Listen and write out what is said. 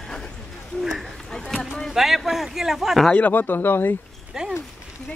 Vaya pues aquí la foto. Ajá, ahí la foto, todo ahí.